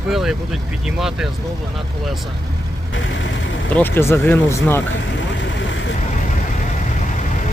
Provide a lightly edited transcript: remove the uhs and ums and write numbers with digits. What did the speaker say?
І будуть піднімати знову на колеса. Трошки загинув знак.